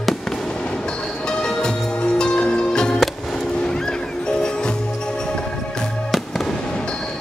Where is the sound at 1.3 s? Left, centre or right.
Centre.